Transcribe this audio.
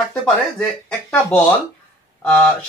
থাকতে পারে যে একটা বল।